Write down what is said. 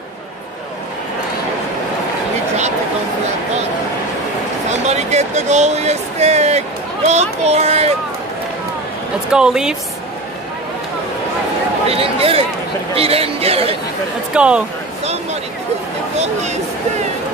He dropped it going for that puck. Somebody get the goalie a stick. Go for it. Let's go, Leafs. He didn't get it. He didn't get it. Let's go. Somebody get the goalie a stick.